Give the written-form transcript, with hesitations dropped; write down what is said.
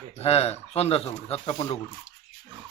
হ্যাঁ, সন্ধ্যার সময় 7টা 15 20।